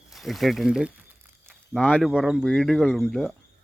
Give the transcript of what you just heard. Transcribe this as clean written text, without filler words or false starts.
ഇട്ടിട്ടുണ്ട്. നാല് പുറം വീടുകളുണ്ട്.